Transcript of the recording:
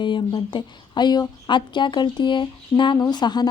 ಎಂಬಂತೆ, ಅಯ್ಯೋ ಅದ್ಕ್ಯಾಕೆ ಅಳ್ತೀಯೇ, ನಾನು ಸಹನ.